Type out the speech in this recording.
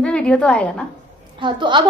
Video तो आएगा ना। हाँ, तो अब।